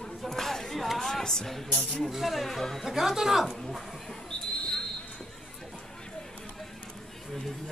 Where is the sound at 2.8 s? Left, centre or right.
Centre.